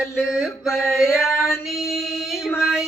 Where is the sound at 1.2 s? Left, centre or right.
Left.